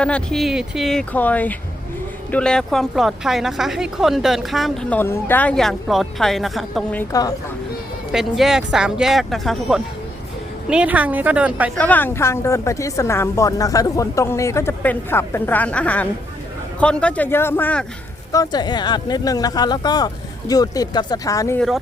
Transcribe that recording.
จ้าหน้าที่ที่คอย ดูแลความปลอดภัยนะคะ ให้คนเดินข้ามถนนได้อย่างปลอดภัยนะคะ ตรงนี้ก็ เป็นแยกสามแยกนะคะ ทุกคน นี่ทางนี้ก็เดินไประหว่างทางเดินไปที่สนามบอลนะคะ ทุกคนตรงนี้ก็จะเป็นผับเป็นร้านอาหาร คนก็จะเยอะมาก ก็จะแออัดนิดนึงนะคะ แล้วก็อยู่ติดกับสถานีรถ